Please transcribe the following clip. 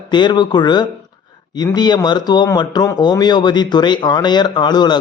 தேர்வுக்குழு இந்திய மருத்துவம் மற்றும் ஓமியோபதி துறை ஆணையர் அலுவலகம்.